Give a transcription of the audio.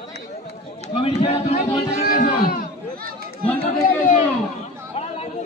Committee ছেড়ে তোমরা বলটা দেখে এসো, বলটা দেখে এসো।